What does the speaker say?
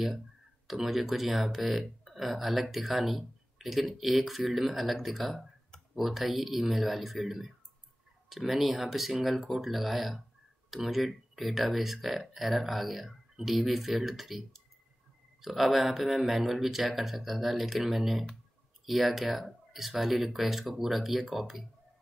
तो मुझे कुछ यहाँ पे अलग दिखा नहीं, लेकिन एक फील्ड में अलग दिखा, वो था ये ईमेल वाली फील्ड में। जब मैंने यहाँ पे सिंगल कोट लगाया तो मुझे डेटाबेस का एरर आ गया, DB failed 3। तो अब यहाँ पे मैं मैनुअल भी चेक कर सकता था, लेकिन मैंने किया क्या, इस वाली रिक्वेस्ट को पूरा किया कॉपी।